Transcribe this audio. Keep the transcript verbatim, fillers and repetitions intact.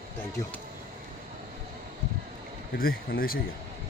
Thank you. ఇది నన్ను తీసేయ.